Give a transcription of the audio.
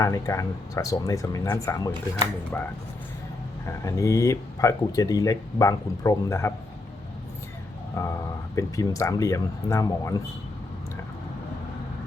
ในการสะสมในสมัยนั้น 30,000 ถึง 50,000 บาท อันนี้พระกุเจดีย์เล็กบางขุนพรหมนะครับ เป็นพิมพ์สามเหลี่ยมหน้าหมอน